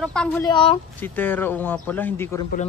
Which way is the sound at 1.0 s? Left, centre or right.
Centre.